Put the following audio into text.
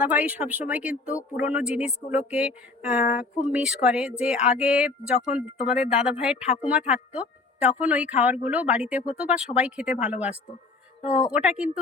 দাদাভাই সবসময় কিন্তু পুরনো জিনিসগুলোকে খুব মিস করে, যে আগে যখন তোমাদের দাদাভাইয়ের ঠাকুমা থাকতো তখন ওই খাবারগুলো বাড়িতে হতো বা সবাই খেতে ভালোবাসতো। তো ওটা কিন্তু।